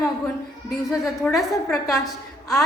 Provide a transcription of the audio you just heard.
मागून दिवसाचा थोडासा प्रकाश.